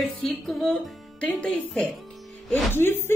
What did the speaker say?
Versículo 37. E disse